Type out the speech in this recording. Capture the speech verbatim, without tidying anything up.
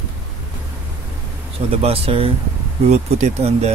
So the buzzer, we will put it on the